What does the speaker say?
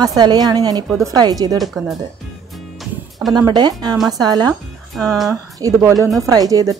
മസാലയാണ് ഞാനിപ്പോൾ ഇത് ഫ്രൈ ചെയ്തെടുക്കുന്നത്. അപ്പം നമ്മുടെ മസാല ഇതുപോലെ ഒന്ന് ഫ്രൈ ചെയ്തിട്ട്.